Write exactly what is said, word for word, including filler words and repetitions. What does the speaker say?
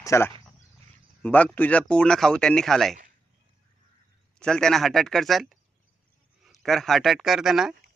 चला बघ, तुझं पूर्ण खाऊ त्यांनी खालाय. चल, त्यांना हटहट कर, चल कर, हटहट कर त्यांना.